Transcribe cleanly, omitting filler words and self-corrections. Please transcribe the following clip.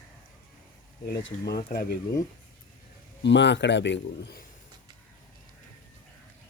এগুলো হচ্ছে মাকড়া বেগুন, মাকড়া বেগুন।